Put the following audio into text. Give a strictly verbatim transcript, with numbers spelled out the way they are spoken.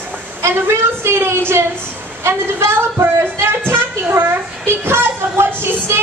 And the real estate agents and the developers, they're attacking her because of what she stands.